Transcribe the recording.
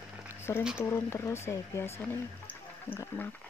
Sering turun terus ya, biasanya nggak.